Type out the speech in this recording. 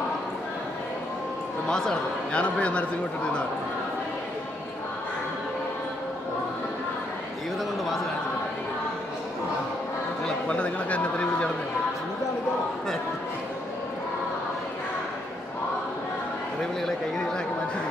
മാസം നടന്നു ഞാനപ്പോ നരസിംഹ ഇട്ടിട്ട് ജീവിതം കൊണ്ട് മാസം കാണിച്ചിട്ടില്ല. നിങ്ങൾ പണ്ട് നിങ്ങളൊക്കെ എന്നെ തെറി വിളിച്ച് നടന്നില്ലേ? തെറി വിളികളെ കൈകളിലാക്കി മാറ്റി.